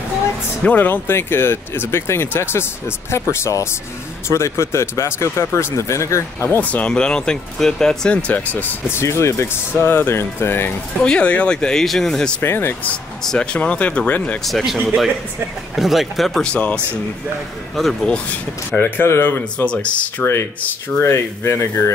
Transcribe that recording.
What? You know what I don't think is a big thing in Texas? Is pepper sauce. It's where they put the Tabasco peppers and the vinegar. I want some, but I don't think that that's in Texas. It's usually a big southern thing. Oh yeah, they got like the Asian and the Hispanics section. Why don't they have the redneck section with like pepper sauce and other bullshit? All right, I cut it open. It smells like straight vinegar.